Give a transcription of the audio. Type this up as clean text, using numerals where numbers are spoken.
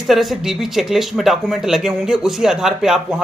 इस तरह से डीवी चेकलिस्ट में डॉक्यूमेंट लगे होंगे उसी आधार पे आप वहां।